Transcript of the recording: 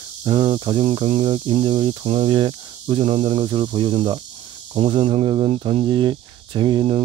다중감각 입력의 통합에 의존한다는 것을 보여준다. 고무선 환각은 단지 재미있는